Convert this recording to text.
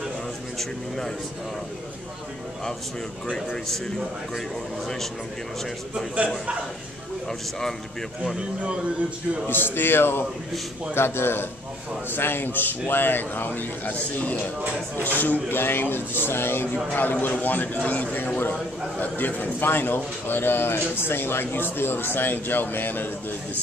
It's been treating me nice. Obviously, a great, great city, great organization I'm getting a chance to play for. And I'm just honored to be a part of it. You still got the same swag, homie. I see your shoot game is the same. You probably would have wanted to leave here with a different final, but it seemed like you still the same Joe, man. The